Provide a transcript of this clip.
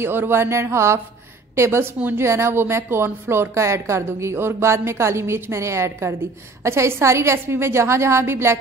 और 1.5 table spoon जो है ना वो मैं कॉर्नफ्लोर का ऐड कर दूंगी और बाद में काली मिर्च मैंने ऐड कर दी। अच्छा, इस सारी रेसिपी में जहाँ जहाँ भी ब्लैक